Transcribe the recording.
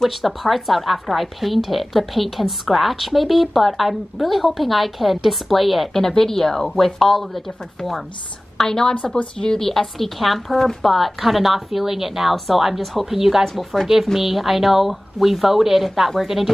Switch the parts out after I paint it. The paint can scratch maybe, but I'm really hoping I can display it in a video with all of the different forms. I know I'm supposed to do the Estie camper, but kind of not feeling it now, so I'm just hoping you guys will forgive me. I know we voted that we're gonna do